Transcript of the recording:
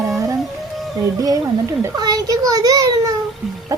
പലഹാരം റെഡിയായി വന്നിട്ടുണ്ട്. എനിക്ക് കൊതി വരുന്നു. അപ്പൊ.